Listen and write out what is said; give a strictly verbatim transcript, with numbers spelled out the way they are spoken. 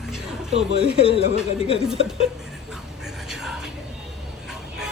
तो बोलेल लोक कधी घरी जातात.